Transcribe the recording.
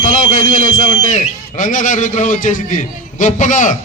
తలా ఒక 5,000 వేసామంటే రంగా గారి విగ్రహం వచ్చేసింది. గొప్పగా.